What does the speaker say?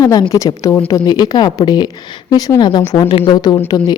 విశ్వనాథానికి చెప్తూ ఉంటుంది. ఇక అప్పుడే విశ్వనాథం ఫోన్ రింగ్ అవుతూ ఉంటుంది.